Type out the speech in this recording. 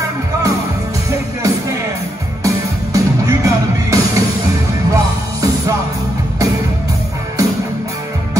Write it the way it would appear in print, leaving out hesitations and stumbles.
Comes to take their stand, you gotta be rock solid.